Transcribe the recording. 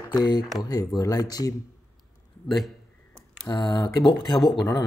Có thể vừa livestream. Đây, cái bộ theo bộ của nó là.